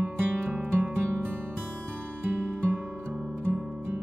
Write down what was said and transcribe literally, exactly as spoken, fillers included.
(no speech)